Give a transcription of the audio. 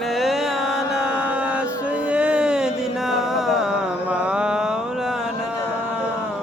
আলা সাইয়্যিদিনা মাওলানা।